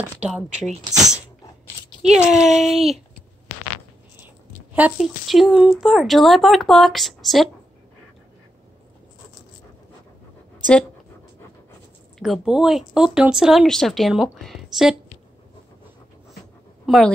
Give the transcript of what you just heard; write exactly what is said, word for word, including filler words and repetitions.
Dog treats. Yay! Happy June Bar July BarkBox. Sit. Sit. Good boy. Oh, don't sit on your stuffed animal. Sit. Marley.